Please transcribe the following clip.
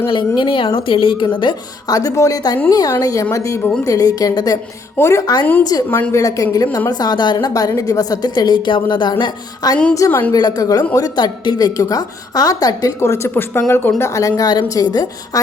എങ്ങനെയാണോ തെളിയിക്കുന്നത് അതുപോലെ തന്നെയാണ് യമദീപവും തെളിയിക്കേണ്ടത്. ഒരു 5 മൺവിളക്കെങ്കിലും നമ്മൾ സാധാരണ ഭരണി ദിവസത്തിൽ തെളിയിക്കാവുന്നതാണ്. 5 മൺവിളക്കുകളും ഒരു തട്ടിൽ വെക്കുക. ആ തട്ടിൽ കുറച്ച് പുഷ്പങ്ങൾ കൊണ്ട് അലങ്കാരം ചെയ്ത്